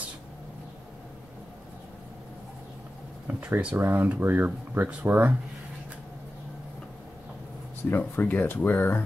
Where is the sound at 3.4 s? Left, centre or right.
Right.